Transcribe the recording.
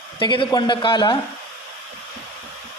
ತೆಗೆದುಕೊಂಡ ಕಾಲ.